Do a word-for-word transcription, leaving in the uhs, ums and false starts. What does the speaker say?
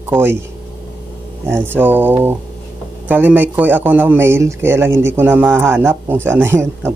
Koi. Yan, so actually may koi ako na male, kaya lang hindi ko na mahanap kung saan na yun.